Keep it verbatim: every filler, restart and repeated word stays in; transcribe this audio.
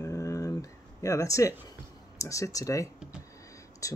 And yeah, that's it. That's it today.